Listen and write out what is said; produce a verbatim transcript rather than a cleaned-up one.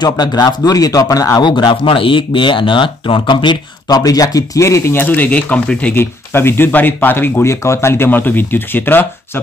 જો આપણે ગ્રાફ દોરીએ તો આપણને આવો ગ્રાફ મળે, એક, બે અને ત્રણ, કમ્પ્લીટ. તો આપણી જે આખી થિયરી હતી અહીંયા શું થઈ ગઈ? કમ્પ્લીટ થઈ ગઈ. તો વિદ્યુત ભારિત પાતળી ગોળીય કવચના લીધે મળતું વિદ્યુત ક્ષેત્ર.